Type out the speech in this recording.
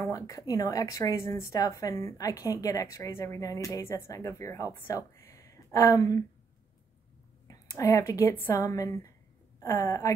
Want, you know, x-rays and stuff, and I can't get x-rays every 90 days. That's not good for your health. So, I have to get some, and I